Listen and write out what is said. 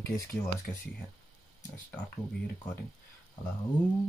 कि इसकी आवाज़ कैसी है। स्टार्ट हो गई रिकॉर्डिंग। हेलो।